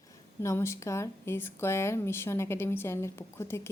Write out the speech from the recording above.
নমস্কার, এই square mission academy চ্যানেলের পক্ষ থেকে।